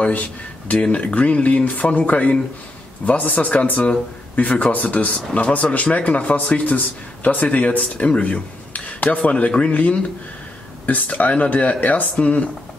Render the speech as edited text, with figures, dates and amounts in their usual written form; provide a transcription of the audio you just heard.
Euch den Green Lean von Hookain. Was ist das Ganze? Wie viel kostet es? Nach was soll es schmecken? Nach was riecht es? Das seht ihr jetzt im Review. Ja, Freunde, der Green Lean ist einer der ersten